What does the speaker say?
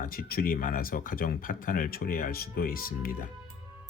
지출이 많아서 가정 파탄을 초래할 수도 있습니다.